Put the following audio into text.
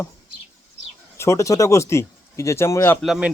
छोट्या छोट्या गोष्टी की ज्याच्यामुळे आपला.